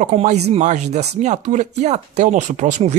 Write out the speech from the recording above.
Com mais imagens dessa miniatura e até o nosso próximo vídeo.